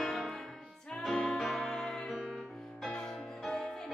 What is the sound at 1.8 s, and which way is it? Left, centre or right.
Music, centre.